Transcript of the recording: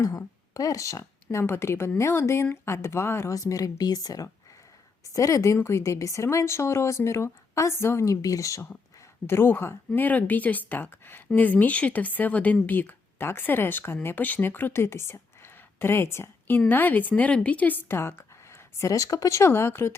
Перша. Нам потрібен не один, а два розміри бісеру. В серединку йде бісер меншого розміру, а ззовні більшого. Друга. Не робіть ось так. Не зміщуйте все в один бік, так сережка не почне крутитися. Третя. І навіть не робіть ось так. Сережка почала крутитися.